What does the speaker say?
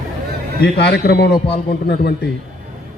ఈ కార్యక్రమంలో పాల్గొంటున్నటువంటి.